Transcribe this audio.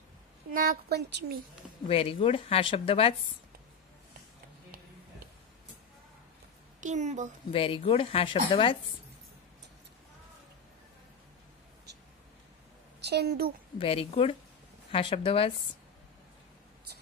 Nagpanchami. Very good. हा शब्द watch. टिंब. Very good. हा शब्द वाच. चेंडू. Very good. हा शब्द वाच.